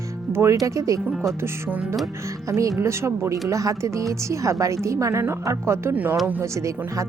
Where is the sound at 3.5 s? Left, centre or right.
Right.